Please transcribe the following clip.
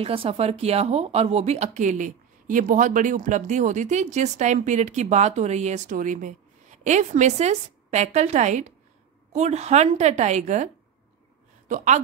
का सफ़र किया हो और वो भी अकेले। ये बहुत बड़ी उपलब्धि होती थी जिस टाइम पीरियड की बात हो रही है स्टोरी में। If Mrs Packletide could hunt a tiger, तो।